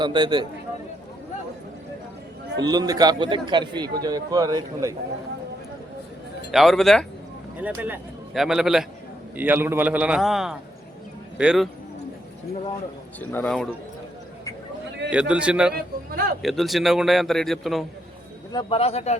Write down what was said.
అంత అయితే ఫుల్ ఉంది, కాకపోతే కర్ఫీ కొంచెం ఎక్కువ రేట్లు ఉన్నాయి. ఎవరు పెద్ద? ఏ మల్లెపల్లె? ఈ అల్లుగుండు మల్లెపల్లెనా? పేరు? చిన్న రాముడు. ఎద్దులు చిన్నగా ఉన్నాయి, అంత రేటు చెప్తున్నావు?